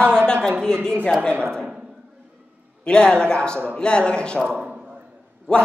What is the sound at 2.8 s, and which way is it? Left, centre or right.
A man's voice, centre.